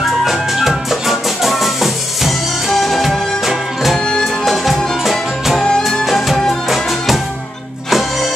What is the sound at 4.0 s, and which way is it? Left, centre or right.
Music, centre.